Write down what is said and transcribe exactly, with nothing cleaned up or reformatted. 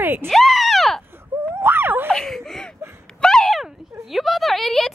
Yeah! Wow! Bam! You both are idiots.